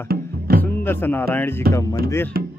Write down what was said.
सुंदर सा नारायण जी का मंदिर।